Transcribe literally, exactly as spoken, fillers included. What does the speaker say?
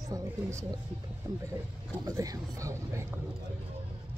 Fold these up and put them back on the damn fold them back up.